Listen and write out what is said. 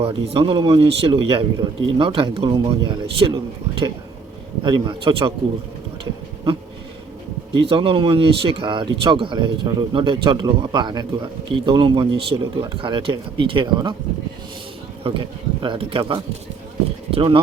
ဒီစောင်းသုံးလုံးပေါင်းချင်း8လို့ရိုက်ပြီးတော့ဒီနောက်ထိုင်သုံးလုံးပေါင်းချင်းကလည်း8လို့သူကထည့်ရအဲ့ဒီမှာ669လို့သူကထည့်နော်ဒီစောင်းသုံးလုံးပေါင်းချင်း8ကဒီ6ကလည်းကျွန်တော်တို့နောက်တဲ့6တလုံးအပါနဲ့သူကဒီသုံးလုံးပေါင်းချင်း8လို့သူကတခါတည်းထည့်တာပြီးထည့်တာပါနော်ဟုတ်ကဲ့အဲ့ဒါတကပ်ပါကျွန်တော်နောက်။